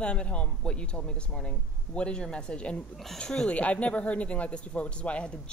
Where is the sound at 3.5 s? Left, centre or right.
Left.